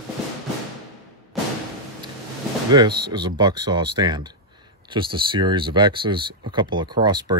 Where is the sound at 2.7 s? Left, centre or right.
Centre.